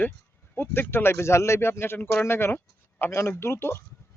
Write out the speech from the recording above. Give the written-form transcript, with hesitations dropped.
প্রত্যেকটা লাইভে, যার লাইভে আপনি অ্যাটেন্ড করেন না কেন, আপনি অনেক দ্রুত।